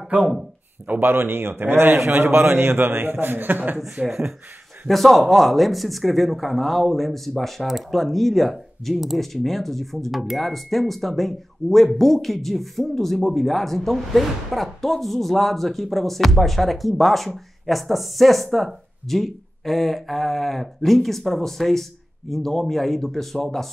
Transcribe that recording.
Cão. É o Baroninho, tem muita gente que chama de Baroninho também. Exatamente, tá tudo certo. Pessoal, ó, lembre-se de inscrever no canal, lembre-se de baixar a planilha de investimentos de fundos imobiliários. Temos também o e-book de fundos imobiliários, então tem para todos os lados aqui para vocês baixarem aqui embaixo esta cesta de links para vocês em nome aí do pessoal da